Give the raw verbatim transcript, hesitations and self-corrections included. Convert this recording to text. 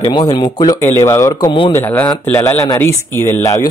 Del músculo elevador común de la, de la ala de la nariz y del labio.